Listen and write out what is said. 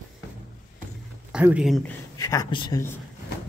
Odeon trousers.